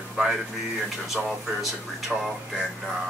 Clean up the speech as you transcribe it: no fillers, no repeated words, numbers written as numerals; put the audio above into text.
Invited me into his office and we talked, and